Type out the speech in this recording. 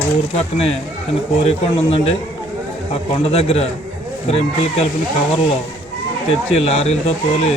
ఊరు పక్కనే చిన్న కోరికొండ ఉందండి. ఆ కొండ దగ్గర రెంపులు కలిపిన కవర్లో తెచ్చి లారీలతో తోలి.